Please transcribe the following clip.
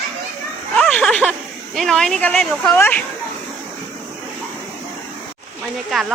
น้อยๆนี่ก็เล่นกับเขาเว้ย บรรยากาศ